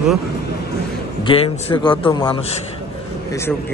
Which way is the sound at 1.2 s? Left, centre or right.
Centre.